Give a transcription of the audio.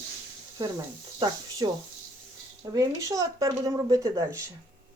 Фермент. Так, все. Вимішала, тепер будемо робити далі.